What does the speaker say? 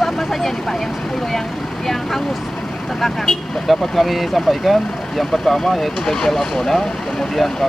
Apa saja nih Pak yang 10 yang hangus terbakar? Dapat kami sampaikan, yang pertama yaitu bengkel Avona, kemudian